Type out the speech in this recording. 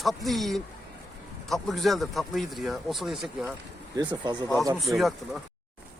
Tatlı yiyin. Tatlı güzeldir, tatlı iyidir ya. Olsa da yesek ya. Neyse fazla da abartmayalım. Ağzımın suyu aktı lan.